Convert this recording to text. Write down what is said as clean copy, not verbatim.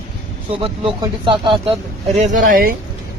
सोबत लोखंडी चाका असतात, रेझर आहे.